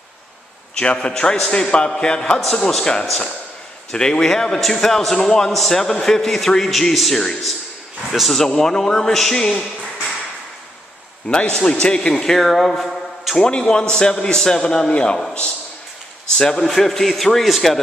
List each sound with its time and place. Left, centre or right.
0.7 s a man's voice: centre
11.2 s a man's voice: centre
12.4 s a sound: centre
13.4 s a man's voice: centre
16.3 s a man's voice: centre